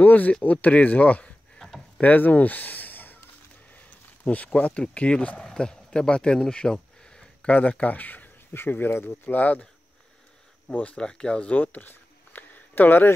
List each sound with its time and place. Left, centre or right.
0.0 s speech: left
1.6 s a sound: centre
2.0 s a sound: left
3.7 s speech: left
7.5 s speech: left
10.7 s speech: left